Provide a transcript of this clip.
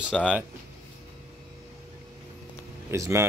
Side is mounted.